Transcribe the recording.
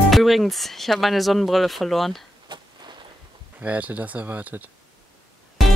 Übrigens, ich habe meine Sonnenbrille verloren. Wer hätte das erwartet?